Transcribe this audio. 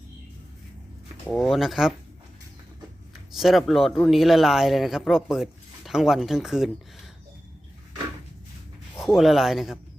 โอ้นะครับ สำหรับหลอดรุ่นนี้ละลายเลยนะครับ เพราะเปิดทั้งวันทั้งคืน ขั้วละลายนะครับ